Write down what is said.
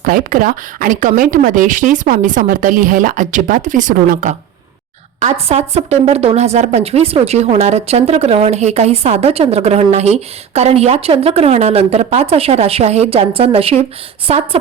Subscribe करा आणि कमेंटमध्ये श्री स्वामी समर्थ लिहायला अजिबात विसरू नका. आज 7 सप्टेंबर 2025 रोजी होणारं चंद्रग्रहण हे काही साधं चंद्रग्रहण नाही, कारण या चंद्रग्रहणानंतर पाच अशा राशी आहेत ज्यांचं नशीब 7